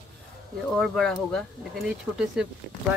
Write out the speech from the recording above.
ये और बड़ा होगा, लेकिन ये छोटे से।